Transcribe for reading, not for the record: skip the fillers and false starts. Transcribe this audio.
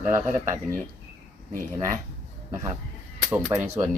แล้วเราก็จะตัดอย่างนี้ นี่เห็นไหมนะครับ ส่งไปในส่วน